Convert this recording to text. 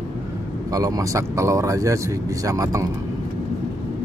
Kalau masak telur aja sih bisa mateng.